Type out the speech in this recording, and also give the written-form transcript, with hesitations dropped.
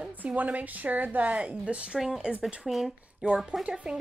You want to make sure that the string is between your pointer finger